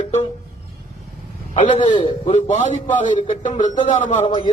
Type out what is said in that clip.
அல்லது ஒரு பாதிப்பாக இருக்கட்டும், இரத்த தானமாக.